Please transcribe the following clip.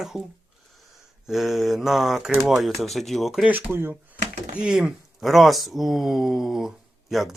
Накриваю це все діло кришкою. І раз у як,